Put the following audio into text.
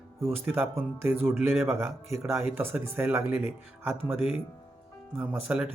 व्यवस्थित आपण ते जोडलेले बघा, खेकडा आहे तसं दिसायला लागलेले. आतमध्ये मसाला.